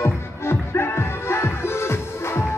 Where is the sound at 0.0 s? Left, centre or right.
Left.